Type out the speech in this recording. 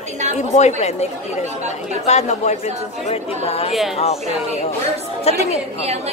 Yung boyfriend, na-experience mo na. Hindi pa, no boyfriend since birth, di ba? Yes. Okay, oh. Sa tingin,